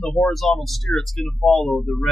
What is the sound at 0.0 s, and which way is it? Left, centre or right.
Speech, centre.